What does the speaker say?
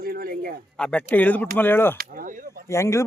ಆ ಬೆಟ್ಟ ಇಳಿದ್ಬಿಟ್ಟ ಮೇಲೆ ಹೇಳು, ಹೆಂಗ್.